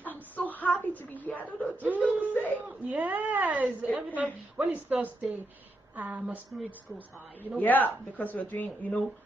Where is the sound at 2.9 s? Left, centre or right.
Centre.